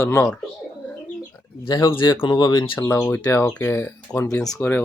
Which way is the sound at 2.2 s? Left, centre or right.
Left.